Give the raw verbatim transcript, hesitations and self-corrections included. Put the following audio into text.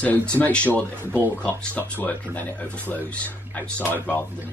So to make sure that if the ball cock stops working, then it overflows outside rather than